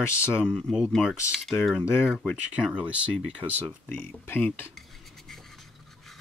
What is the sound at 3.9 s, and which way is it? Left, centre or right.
Speech, left.